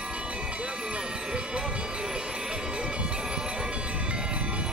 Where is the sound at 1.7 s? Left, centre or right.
Right.